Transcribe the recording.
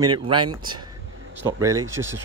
Minute rant. It's not really, it's just a